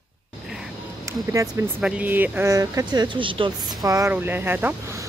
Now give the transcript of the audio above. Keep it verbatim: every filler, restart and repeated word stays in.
البنات بالنسبة لي آه، كتوجدوا للسفر ولا هذا.